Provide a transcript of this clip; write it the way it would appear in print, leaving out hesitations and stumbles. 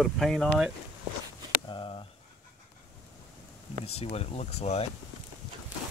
Put a paint on it. You can see what it looks like.